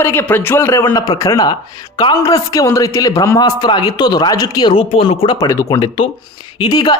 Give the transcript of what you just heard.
ಪ್ರಜ್ವಲ್ ರೇವಣ್ಣ ಪ್ರಕರಣ ಕಾಂಗ್ರೆಸ್ಗೆ ಒಂದು ರೀತಿಯಲ್ಲಿ ಬ್ರಹ್ಮಾಸ್ತ್ರ ಆಗಿತ್ತು. ಅದು ರಾಜಕೀಯ ರೂಪವನ್ನು ಕೂಡ ಪಡೆದುಕೊಂಡಿತ್ತು. ಇದೀಗ